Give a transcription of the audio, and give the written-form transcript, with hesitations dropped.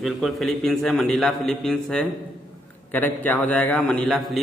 बिल्कुल फिलीपींस है, Manila Philippines है। करेक्ट क्या हो जाएगा? मनीला।